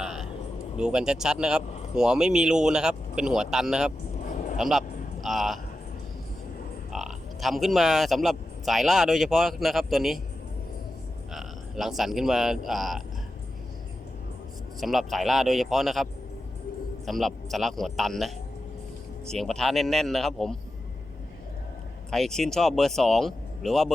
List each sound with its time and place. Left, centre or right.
0.0 s a sound: centre
0.8 s speech: centre
4.2 s a sound: left
4.5 s speech: centre
6.9 s speech: centre
11.3 s speech: centre
14.8 s speech: centre
17.1 s speech: centre
19.3 s speech: centre
22.1 s speech: centre